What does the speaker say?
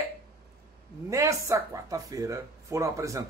Nessa quarta-feira foram apresentados